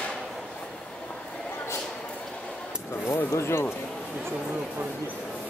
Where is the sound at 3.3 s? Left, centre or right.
Left.